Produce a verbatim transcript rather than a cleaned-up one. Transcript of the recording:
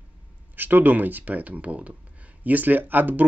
Что думаете по этому поводу? Если отбросить